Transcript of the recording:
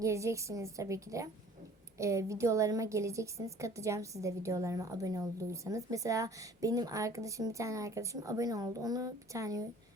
Geleceksiniz tabii ki de. Videolarıma geleceksiniz. Katacağım size videolarıma abone olduysanız. Mesela benim arkadaşım, bir tane arkadaşım abone oldu. Onu bir tane.